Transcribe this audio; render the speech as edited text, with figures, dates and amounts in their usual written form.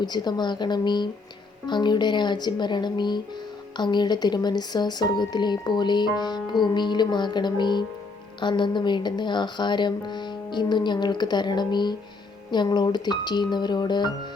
പൂജിതമാകണമേ. അങ്ങയുടെ രാജ്യം വരണമേ. അങ്ങയുടെ തിരുമനസ്സ് സ്വർഗത്തിലെ പോലെ ഭൂമിയിലുമാകണമേ. അന്നന്ന് വേണ്ടുന്ന ആഹാരം ഇന്നും ഞങ്ങൾക്ക് തരണമേ. ഞങ്ങളോട് തെറ്റ് ചെയ്യുന്നവരോട്